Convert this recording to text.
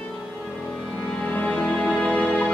(no speech)